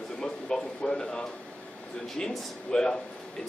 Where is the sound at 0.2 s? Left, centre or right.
Centre.